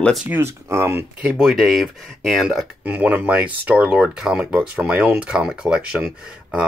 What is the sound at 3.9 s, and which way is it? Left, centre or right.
Speech, centre.